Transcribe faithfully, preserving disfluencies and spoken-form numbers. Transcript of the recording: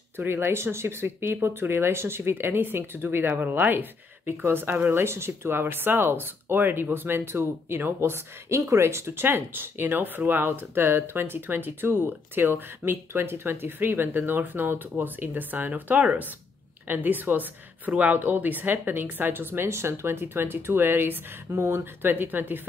To relationships with people, to relationship with anything to do with our life, because our relationship to ourselves already was meant to, you know, was encouraged to change, you know, throughout the twenty twenty-two till mid twenty twenty-three, when the North Node was in the sign of Taurus. And this was throughout all these happenings I just mentioned, twenty twenty-two Aries moon, twenty twenty-three.